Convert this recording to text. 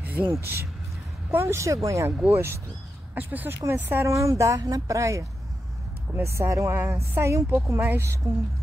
20. Quando chegou em agosto, as pessoas começaram a andar na praia, começaram a sair um pouco mais com